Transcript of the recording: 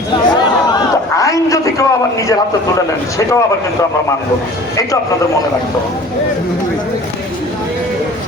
কিন্তু আইন যদি কেউ আবার নিজের হাতে তুলে নেন, সেটাও আবার কিন্তু আমরা মানব না। এটা আপনাদের মনে রাখতে হবে।